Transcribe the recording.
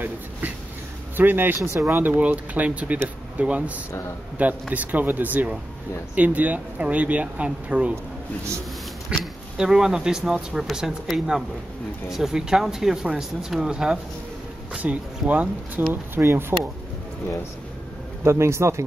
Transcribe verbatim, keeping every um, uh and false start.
Three nations around the world claim to be the, the ones Uh-huh. that discovered the zero. Yes. India, Arabia, and Peru. Every one of these knots represents a number. Okay. So if we count here, for instance, we will have, see, one, two, three, and four. Yes. That means nothing.